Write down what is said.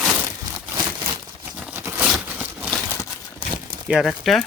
আর একটা।